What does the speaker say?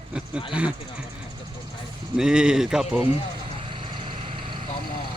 นี่ครับผม ตม.